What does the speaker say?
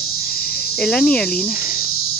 Es la nieblina.